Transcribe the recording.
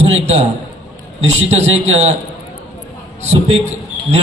एकदा निश्चितच एक सुपीक.